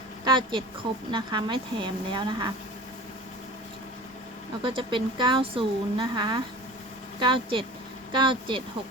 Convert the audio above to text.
97 ครบนะคะ ไม่แถมแล้วนะคะ แล้วก็จะเป็น 90 นะคะ 97 97 6